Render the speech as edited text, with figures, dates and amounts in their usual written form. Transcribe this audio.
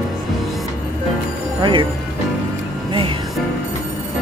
Right here. Man.